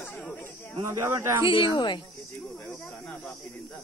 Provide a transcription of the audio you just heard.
उन्हां ब्याह में टाइम देना।